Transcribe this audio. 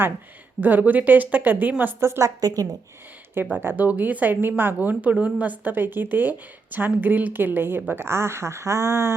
घरगुती टेस्ट तर कधी मस्तच लागते की नाही. हे बघा, दोघी साईडनी मागून पुढून मस्तपैकी ते छान ग्रिल केलं आहे. हे बघा, आ हा हा.